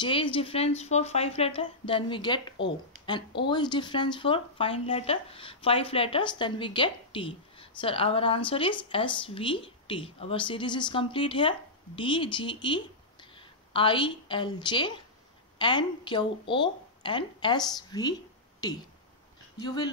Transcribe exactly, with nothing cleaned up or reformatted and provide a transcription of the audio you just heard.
J is difference for five letter, then we get O, and O is difference for five letter, five letters, then we get T. So our answer is S V T. Our series is complete here. D G E I L J N Q O and S V T. You will